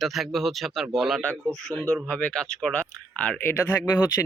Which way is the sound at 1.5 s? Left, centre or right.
Centre.